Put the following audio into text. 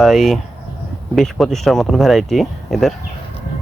প্রায় 20-25টার মতন ভ্যারাইটি এদের।